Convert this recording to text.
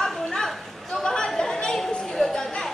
होना तो वहाँ रहना ही मुश्किल हो जाता है।